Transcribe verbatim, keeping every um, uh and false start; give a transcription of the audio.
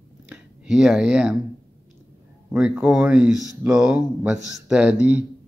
Here I am. Recovery is slow but steady.